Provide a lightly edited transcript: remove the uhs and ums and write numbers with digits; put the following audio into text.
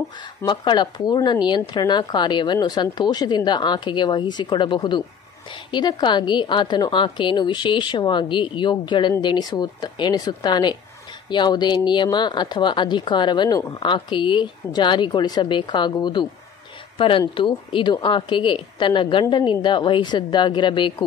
ಮಕ್ಕಳ ಪೂರ್ಣ ನಿಯಂತ್ರಣ ಕಾರ್ಯವನ್ನು ಸಂತೋಷದಿಂದ ಆಕೆಗೆ ವಹಿಸಿಕೊಡಬಹುದು. ಇದಕ್ಕಾಗಿ ಆತನು ಆಕೆಯನ್ನು ವಿಶೇಷವಾಗಿ ಯೋಗ್ಯಳೆಂದೆಣಿಸುತ್ತಾನೆ. ಯಾವುದೇ ನಿಯಮ ಅಥವಾ ಅಧಿಕಾರವನ್ನು ಆಕೆಯೇ ಜಾರಿಗೊಳಿಸಬೇಕಾಗುವುದು, ಪರಂತು ಇದು ಆಕೆಗೆ ತನ್ನ ಗಂಡನಿಂದ ವಹಿಸಿದ್ದಾಗಿರಬೇಕು.